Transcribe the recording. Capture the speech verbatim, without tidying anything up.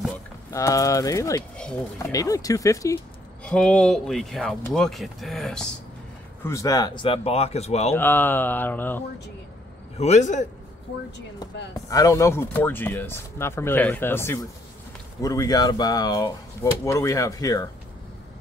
Book. Uh, maybe like Holy cow. Maybe like two fifty? Holy cow, look at this. Who's that? Is that Bach as well? Uh, I don't know. Porgy. Who is it? Porgy and the Bess. I don't know who Porgy is. okay, Not familiar with them. Let's see what, what do we got about, what, what do we have here?